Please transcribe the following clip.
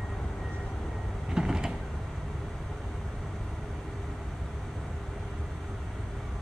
(no speech)